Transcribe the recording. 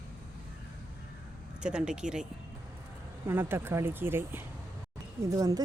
பச்சைத்தண்டு கீரை, மணத்தக்காளி கீரை. இது வந்து